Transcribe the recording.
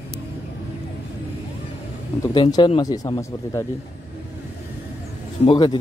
Untuk tension masih sama seperti tadi. Semoga tidak.